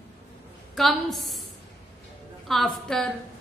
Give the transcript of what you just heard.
Comes after.